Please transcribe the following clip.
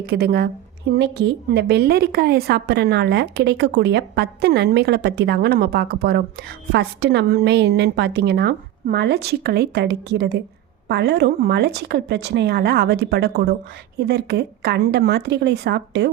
கிடைக்குதுங்க. இன்றைக்கி இந்த வெள்ளரிக்காயை சாப்பிட்றனால கிடைக்கக்கூடிய 10 நன்மைகளை பற்றி தாங்க நம்ம பார்க்க போகிறோம். ஃபஸ்ட்டு நன்மை என்னன்னு பார்த்தீங்கன்னா, மலச்சிக்கலை தடுக்கிறது. பலரும் மலச்சிக்கல் பிரச்சனையால் அவதிப்படக்கூடும். இதற்கு கண்ட மாத்திரைகளை சாப்பிட்டு